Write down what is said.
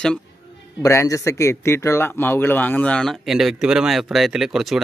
Branches ഒക്കെ എത്തിയിട്ടുള്ള മാവുകൾ വാങ്ങുന്നതാണ് എന്റെ വ്യക്തിപരമായ അഭിപ്രായത്തിൽ കുറച്ചുകൂടെ.